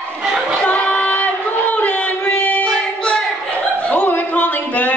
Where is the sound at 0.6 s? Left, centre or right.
Left.